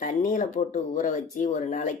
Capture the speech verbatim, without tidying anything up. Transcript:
தண்ணியில் போட்டு ஊற வச்சு ஒரு நாளைக்கு.